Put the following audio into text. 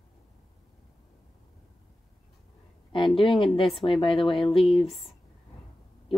And doing it this way, by the way, leaves, you